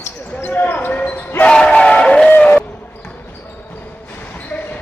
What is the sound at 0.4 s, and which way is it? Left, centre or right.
Basketball bounce, left.